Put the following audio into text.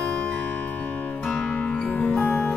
(no speech)